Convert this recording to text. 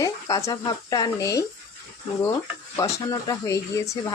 কাঁচা ভাবটা নেই, পুরো কষানোটা হয়ে গিয়েছে।